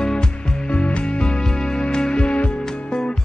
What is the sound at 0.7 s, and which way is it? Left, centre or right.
Music, left.